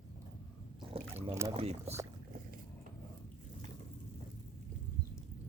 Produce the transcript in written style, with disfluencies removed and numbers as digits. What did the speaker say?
Ni Mama Bibs.